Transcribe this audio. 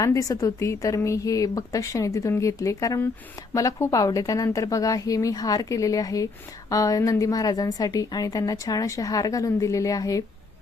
दिसत होती, तर मी हे बघता क्षणी तिथून घेतले, कारण मला खूप आवडले. त्यानंतर बघा, हे मी हार केलेले आहे नंदी महाराजांसाठी आणि त्यांना छान असे हार घालून दिलेले आहे.